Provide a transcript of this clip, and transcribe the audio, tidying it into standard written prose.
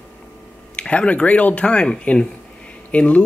Having a great old time in lieu